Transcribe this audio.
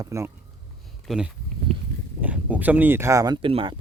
พี่น้อง ตัวนี้ เนี่ยปลูกซ้ำนี่ถ้ามันเป็นหมาก